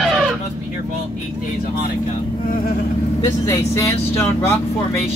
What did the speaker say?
She must be here for all 8 days of Hanukkah. This is a sandstone rock formation.